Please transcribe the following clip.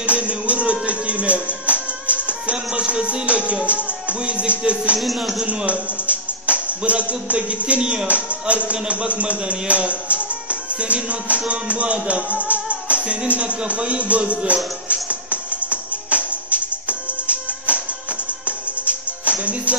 Birini vur ötekine. Sen başkasıyla gel, bu yüzükte senin adın var. Bırakıp da gittin ya arkana bakmadan ya. Senin unuttuğun bu adam seninle kafayı bozdu. Beni.